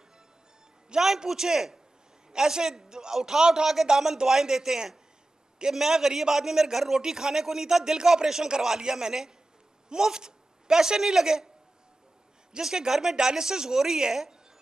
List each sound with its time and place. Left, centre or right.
0.8 s a man's voice: centre
12.5 s speech: centre